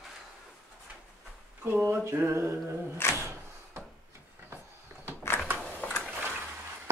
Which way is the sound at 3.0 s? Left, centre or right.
Left.